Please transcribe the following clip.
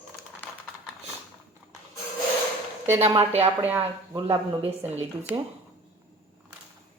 તેના માટે આપણે આ ગુલાબનું બેસન લીધું છે.